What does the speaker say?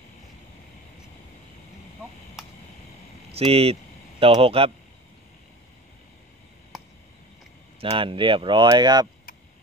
4-6ครับ นั่นเรียบร้อยครับ